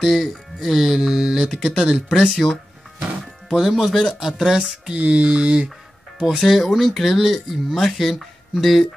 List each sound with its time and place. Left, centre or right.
0.0 s speech: centre
2.3 s speech: centre
3.5 s speech: centre
4.9 s mantra: right
6.4 s speech: centre